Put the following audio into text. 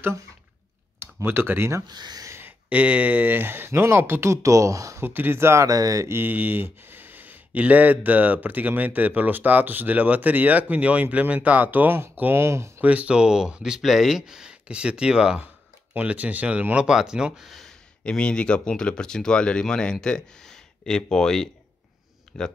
Molto carina. E non ho potuto utilizzare i LED praticamente per lo status della batteria, quindi ho implementato con questo display che si attiva con l'accensione del monopattino e mi indica appunto le percentuali rimanente e poi la